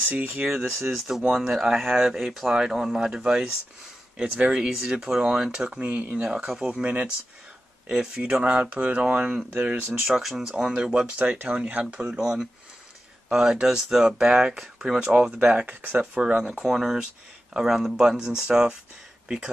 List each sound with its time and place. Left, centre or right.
0.1 s speech: right
0.8 s speech: centre
5.8 s speech: right
6.2 s speech: centre
6.7 s speech: right
7.9 s speech: centre
10.0 s speech: centre; by 12.0 s right
12.2 s speech: centre
15.5 s speech: right
16.2 s speech: centre